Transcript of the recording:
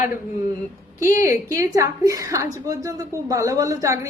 আর কে কে চাকরি আজ পর্যন্ত খুব ভালো ভালো চাকরি।